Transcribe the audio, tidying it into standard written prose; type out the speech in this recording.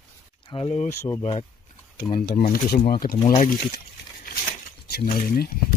Halo sobat, teman-temanku semua, ketemu lagi kita channel ini.